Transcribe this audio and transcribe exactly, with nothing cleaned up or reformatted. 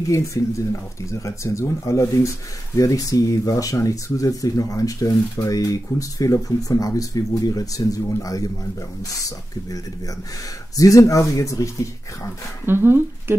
Gehen, finden Sie dann auch diese Rezension. Allerdings werde ich sie wahrscheinlich zusätzlich noch einstellen bei Kunstfehler Punkt von A bis W, wo die Rezensionen allgemein bei uns abgebildet werden. Sie sind also jetzt richtig krank. Mhm, genau.